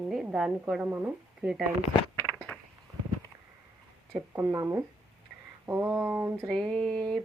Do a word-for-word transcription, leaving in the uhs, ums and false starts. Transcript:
దాన్ని కూడా మనం త్రీ టైమ్స్ చెప్పుకుందాము. ఓం శ్రీ.